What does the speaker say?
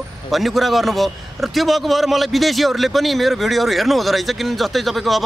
भन्ने कुरा गर्नुभयो। र त्यो भएको भएर मलाई विदेशीहरूले पनि मेरो भिडियोहरू हेर्नु हुँदो रहेछ। किनभने जस्तै तपाईँको अब।